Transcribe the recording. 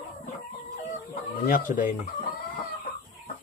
Banyak sudah ini.